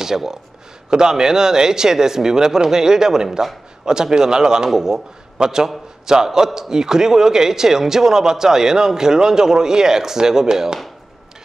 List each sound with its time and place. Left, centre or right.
0.0 s a man's voice: centre